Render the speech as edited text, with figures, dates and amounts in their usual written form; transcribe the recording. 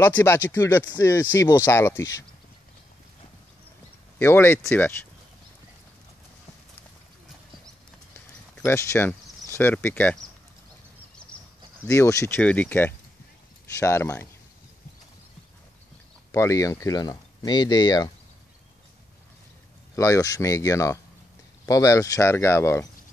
Laci bácsi küldött szívószálat is. Jó, légy szíves. Question, Szörpike, Diósi Csődike, Sármány. Pali jön külön a Médéjel. Lajos még jön a Pavel sárgával.